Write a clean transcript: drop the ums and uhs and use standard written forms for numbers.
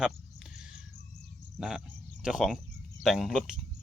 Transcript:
ครับ นะฮะเจ้าของแต่งรถ